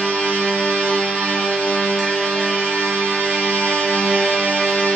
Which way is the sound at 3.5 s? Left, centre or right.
Left.